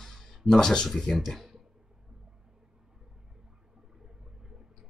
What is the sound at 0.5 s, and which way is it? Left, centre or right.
Speech, centre.